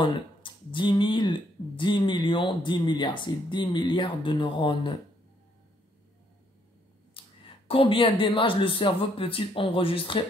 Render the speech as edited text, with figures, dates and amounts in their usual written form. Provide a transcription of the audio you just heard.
10 000, 10 millions, 10 milliards. C'est 10 milliards de neurones. Combien d'images le cerveau peut-il enregistrer?